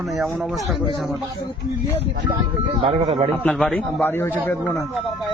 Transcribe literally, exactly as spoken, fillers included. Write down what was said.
এমন অবস্থা করেছে আমাদের। বাড়ি কোথায় বাড়ি? আপনার বাড়ি? বাড়ি হয়েছে বেতবোনা।